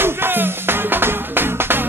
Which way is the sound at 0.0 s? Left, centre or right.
Right.